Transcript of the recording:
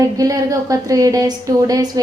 రెగ్యులర్గా ఒక 3 days 2 days.